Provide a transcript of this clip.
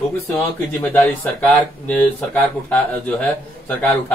उपयुक्त सेवाओं की जिम्मेदारी सरकार को उठा जो है सरकार उठा।